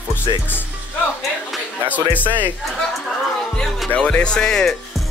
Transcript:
For sex. That's what they say. That's what they said.